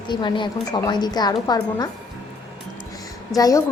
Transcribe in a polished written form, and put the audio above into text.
মানে এখন সময় দিতে আরও পারবো না। যাই হোক।